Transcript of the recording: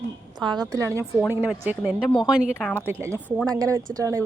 ഭാഗത്തിലാണ് ഞാൻ ഫോണിങ്ങനെ വെച്ചേക്കുന്നത്. എന്റെ മുഖം എനിക്ക് കാണത്തില്ല. ഞാൻ ഫോൺ അങ്ങനെ വെച്ചിട്ടാണ്.